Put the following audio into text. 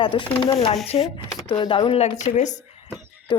এত সুন্দর লাগছে, তো দারুণ লাগছে বেশ। তো।